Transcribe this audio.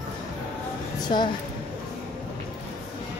Sa.